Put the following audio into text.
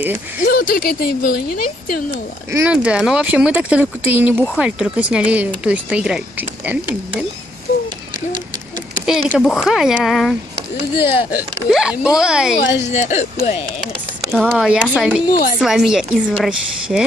Ну, только это и было не на видео, ну ладно. Ну да, ну вообще мы так только-то и не бухали, только сняли, то есть поиграли чуть, да? Да? Эрика бухая. Да. Ой. Можно. Ой. О, я с вами я извращенец.